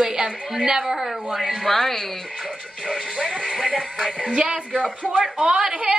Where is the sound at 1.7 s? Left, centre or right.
Centre.